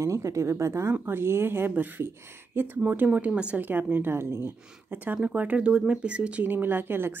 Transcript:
यानी कटे हुए बादाम, और ये है बर्फ़ी। ये मोटी मोटी मसल के आपने डालनी है। अच्छा, आपने क्वार्टर दूध में पिसी हुई चीनी मिला के अलग।